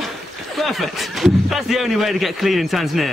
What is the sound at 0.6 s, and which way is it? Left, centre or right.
Speech, centre.